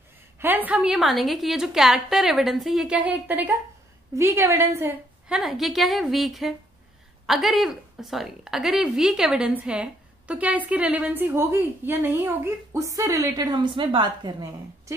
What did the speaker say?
Hence हम ये मानेंगे कि ये जो कैरेक्टर एविडेंस है ये क्या है, एक तरह का वीक एविडेंस है, है ना। ये क्या है, वीक है। अगर ये वीक एविडेंस है तो क्या इसकी रेलेवेंसी होगी या नहीं होगी, उससे रिलेटेड हम इसमें बात कर रहे हैं, ठीक।